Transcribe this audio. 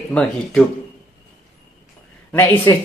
Hidup. Nek isih.